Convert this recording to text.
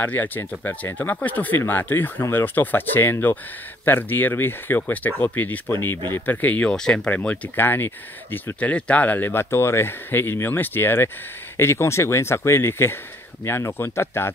Al 100%. Ma questo filmato io non ve lo sto facendo per dirvi che ho queste coppie disponibili, perché io ho sempre molti cani di tutte le età, l'allevatore è il mio mestiere e di conseguenza quelli che mi hanno contattato.